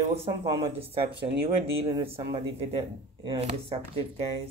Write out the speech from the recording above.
There was some form of deception. You were dealing with somebody deceptive, guys.